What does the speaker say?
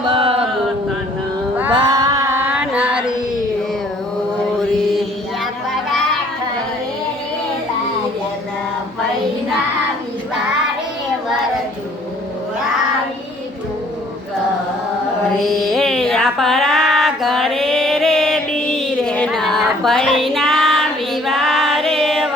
બબુ બાનારી ઓરી. આપણા ઘરે રે લાયન ભઈના વિવારે વરજુ આવી રે આપણા ઘરે રે બીરેના ભઈના વિવારે.